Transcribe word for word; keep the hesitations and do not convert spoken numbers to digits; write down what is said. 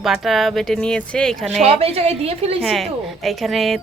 বাটা বেটে নিয়েছে এখানে। সব এই জায়গায় দিয়ে ফেলেছি। হ্যাঁ, তো এখানে।